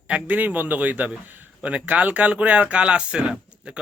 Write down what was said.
একদিনই বন্ধ করে দিতে হবে, মানে কাল কাল করে আর কাল আসছে না।